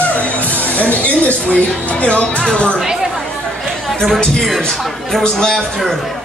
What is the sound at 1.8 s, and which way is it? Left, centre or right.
Speech, left.